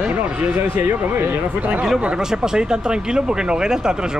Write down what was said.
Bueno, ya decía yo que yo no fui tranquilo porque no se pasa ahí tan tranquilo porque Noguera está a 3.